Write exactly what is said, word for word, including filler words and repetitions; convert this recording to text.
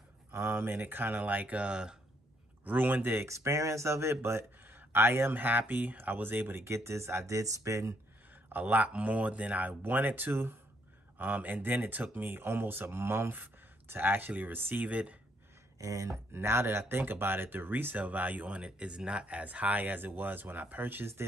Um, and it kinda like, uh, ruined the experience of it, but I am happy I was able to get this. I did spend a lot more than I wanted to. Um, and then it took me almost a month to actually receive it. And now that I think about it, the resale value on it is not as high as it was when I purchased it.